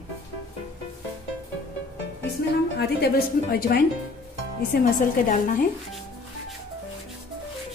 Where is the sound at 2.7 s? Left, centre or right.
Left.